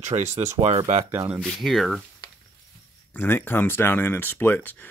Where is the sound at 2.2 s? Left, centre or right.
Left.